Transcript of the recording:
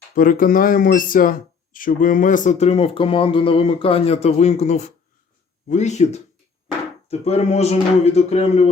Переконаємося, що БМС отримав команду на вимикання та вимкнув вихід. Тепер можемо відокремлювати.